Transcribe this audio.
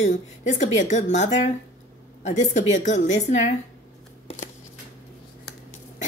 This could be a good mother, or this could be a good listener.